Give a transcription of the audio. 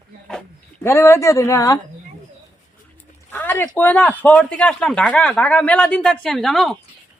গাড়ি ভাড়া দিয়ে দিই না। আরে কই না, শহর থেকে আসলাম ঢাকা, ঢাকা মেলা দিন থাকছি আমি, জানো।